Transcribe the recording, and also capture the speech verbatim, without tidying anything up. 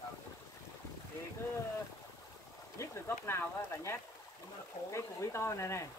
Thì cứ nhích được góc nào là nhét. Cái củi to này này.